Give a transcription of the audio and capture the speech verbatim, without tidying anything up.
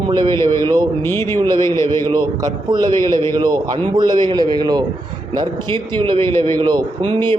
உள்ளவைகள் எவைகளோ, நீதியுள்ளவைகள் எவைகளோ, கற்புள்ளவைகள் எவைகளோ, அன்புள்ளவைகள் எவைகளோ, நற்கீர்த்தியுள்ளவைகள் எவைகளோ, புண்ணியம்.